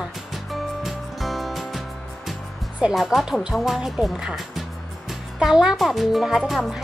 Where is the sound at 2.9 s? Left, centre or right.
Centre.